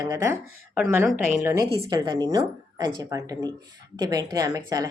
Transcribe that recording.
కదా, అప్పుడు మనం ట్రైన్లోనే తీసుకెళ్తాను నిన్ను అని చెప్పి అంటుంది. అయితే వెంటనే ఆమెకు చాలా.